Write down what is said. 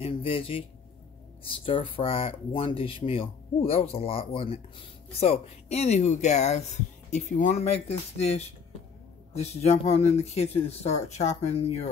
And veggie stir fried one dish meal. Ooh, that was a lot, wasn't it? So, anywho, guys, if you want to make this dish, just jump on in the kitchen and start chopping your